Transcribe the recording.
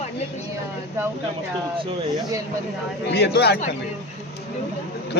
मी जाऊ का त्या जेलमध्ये? मी येतोय 8 तारखेला.